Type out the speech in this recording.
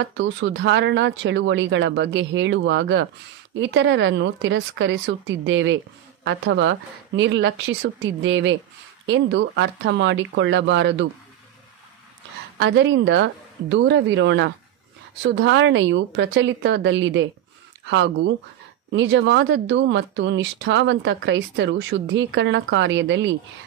ಮತ್ತು ಸುಧಾರಣಾ ಚಳುವಳಿಗಳ ಬಗ್ಗೆ ಹೇಳುವಾಗ ಇತರರನ್ನು ತಿರಸ್ಕರಿಸುತ್ತಿದ್ದೇವೆ ಅಥವಾ ನಿರ್ಲಕ್ಷಿಸುತ್ತಿದ್ದೇವೆ ಎಂದು ಅರ್ಥ ಮಾಡಿಕೊಳ್ಳಬಾರದು. ಅದರಿಂದ ದೂರವಿರೋಣ. ಸುಧಾರಣೆಯು ಪ್ರಚಲಿತದಲ್ಲಿದೆ ಹಾಗೂ ನಿಜವಾದದ್ದು ಮತ್ತು ನಿಷ್ಠಾವಂತ ಕ್ರೈಸ್ತರು ಶುದ್ಧೀಕರಣ ಕಾರ್ಯದಲ್ಲಿ.